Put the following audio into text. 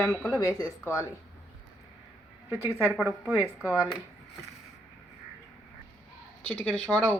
ముక్కలు వేసేసుకోవాలి. రుచికి సరిపడ ఉప్పు వేసుకోవాలి. చిటికెడు సోడా.